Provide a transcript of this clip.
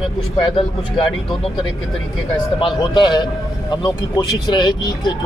कुछ पैदल कुछ गाड़ी, दोनों तरह के तरीके का इस्तेमाल होता है। हम लोग की कोशिश रहेगी कि।